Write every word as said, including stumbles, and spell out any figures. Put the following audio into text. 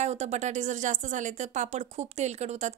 काय होतं, बटाटे जर जास्त झाले तर पापड खूप तेलकट होतात.